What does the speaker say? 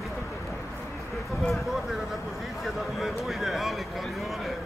Kornera na pozicija da nam ne ujde.